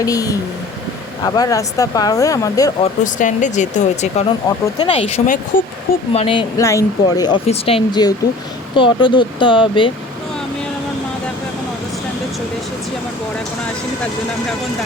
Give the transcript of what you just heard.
আবার রাস্তা পার হয়ে আমাদের অটো স্ট্যান্ডে যেতে হয়েছে, কারণ অটোতে না এই সময় খুব খুব মানে লাইন পড়ে, অফিস টাইম যেহেতু, তো অটো ধরতে হবে। তো আমি আর আমার মা দেখো এখন অটো স্ট্যান্ডে চলে এসেছি। আমার বর এখনও আসেনি, তার জন্য আমরা এখন।